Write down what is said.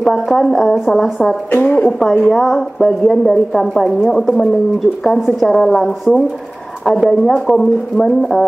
Merupakan salah satu upaya bagian dari kampanye untuk menunjukkan secara langsung adanya komitmen.